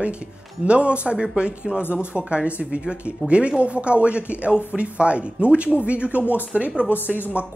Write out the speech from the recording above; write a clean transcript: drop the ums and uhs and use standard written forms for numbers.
Não é o Cyberpunk que nós vamos focar nesse vídeo aqui. O game que eu vou focar hoje aqui é o Free Fire. No último vídeo que eu mostrei para vocês uma